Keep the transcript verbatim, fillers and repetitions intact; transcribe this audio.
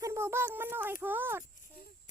เพิ่นบ่เบิ่งมันน้อยโพด.